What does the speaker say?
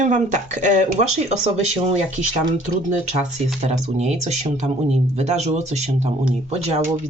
Powiem Wam tak, u Waszej osoby się jakiś tam trudny czas jest teraz u niej, coś się tam u niej wydarzyło, coś się tam u niej podziało.